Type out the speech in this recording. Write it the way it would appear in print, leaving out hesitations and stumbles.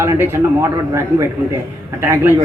అంటే చిన్న motor tank పెట్టుకుంటే ఆ ట్యాంక్ నుంచి.